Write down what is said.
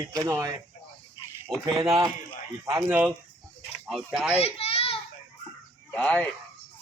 ไปหน่อย โอเคนะ อีกครั้งหนึ่ง เอาใจ ใจ